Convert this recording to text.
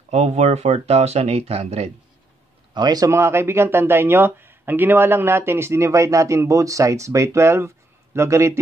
Over 4,800. Okay, so mga kaibigan, tandaan nyo, ang ginawa lang natin is dinivide natin both sides by 12 logarithm.